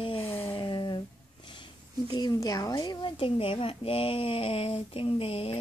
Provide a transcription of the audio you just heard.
Kim giỏi quá, chân đẹp à. Yeah, chân đẹp.